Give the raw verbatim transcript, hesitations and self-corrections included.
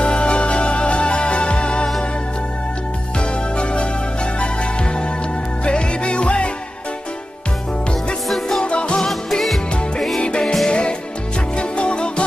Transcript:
Baby, wait. Listen for the heartbeat, baby. Checking for the